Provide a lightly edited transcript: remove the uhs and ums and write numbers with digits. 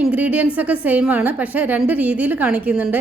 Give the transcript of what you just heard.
Ingredients ഒക്കെ same ആണ്, പക്ഷേ രണ്ട് രീതിയിൽ കാണിക്കുന്നുണ്ട്.